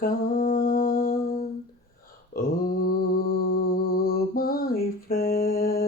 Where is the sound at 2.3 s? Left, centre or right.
Left.